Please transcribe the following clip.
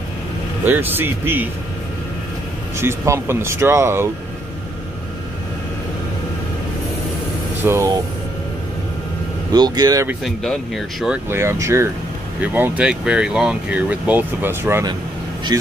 There's CP. She's pumping the straw out. So we'll get everything done here shortly, I'm sure. It won't take very long here with both of us running. She's